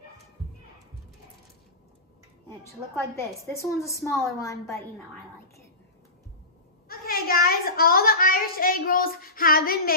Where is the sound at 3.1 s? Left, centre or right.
Centre.